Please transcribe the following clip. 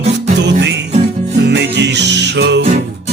Туди не дійшов.